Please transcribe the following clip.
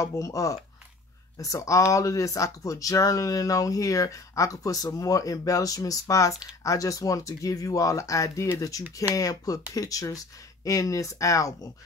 Album up. And so all of this, I could put journaling on here. I could put some more embellishment spots. I just wanted to give you all the idea that you can put pictures in this album.